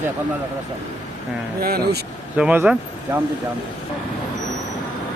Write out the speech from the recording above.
Yapanlar arkadaşlar. He, Yani tamam. Ramazan? Camcı camcı.